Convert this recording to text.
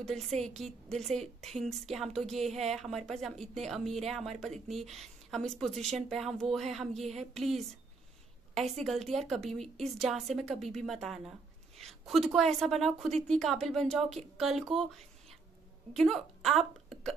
They'll say things कि हम तो ये है, हमारे पास, हम इतने अमीर हैं, हमारे पास इतनी, हम इस पोजीशन पे, हम वो है, हम ये है। प्लीज़ ऐसी गलती यार कभी भी, इस झांसे में कभी भी मत आना। खुद को ऐसा बनाओ, खुद इतनी काबिल बन जाओ कि कल को आप।